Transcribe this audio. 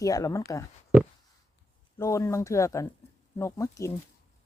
ที่ยแล้วมันก็ โลนบางเทื่อก็ นกมากิน